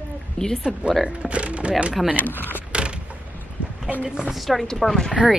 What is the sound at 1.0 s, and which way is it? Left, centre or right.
Speech, right.